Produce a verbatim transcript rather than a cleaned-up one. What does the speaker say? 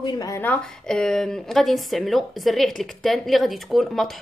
معنا غادي نستعملوا زريعه الكتان اللي غادي تكون مطحونه.